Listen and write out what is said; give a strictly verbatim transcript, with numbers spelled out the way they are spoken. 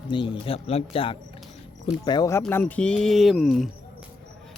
นี่ครับหลังจาก คุณแป๋วครับนำทีม